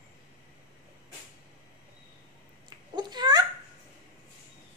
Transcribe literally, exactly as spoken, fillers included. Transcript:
Biết hết.